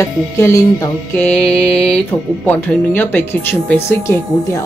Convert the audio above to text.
Kuv kiag li ntawd ces thaum kuv pom dheev nws nyob pem kitchen pem xwb ces kuv tias.